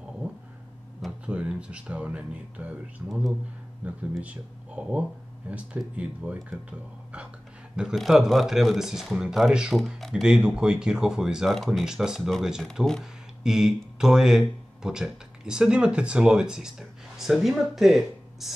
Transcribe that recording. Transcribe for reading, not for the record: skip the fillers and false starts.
Ovo, a to je jedinica, šta ovo, ne, nije to average model, dakle, bit će ovo, jeste, i dvojka, to je ovo. Evo ga. Dakle, ta dva treba da se iskomentarišu gde idu koji Kirchhoffovi zakoni i šta se događa tu, i to je početak. I sad imate celovit sistem. Sad imate